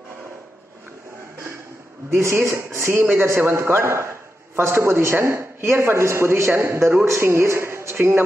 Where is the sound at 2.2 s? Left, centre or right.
Right.